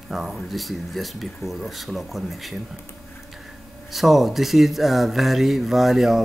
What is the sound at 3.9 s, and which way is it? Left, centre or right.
Speech, centre.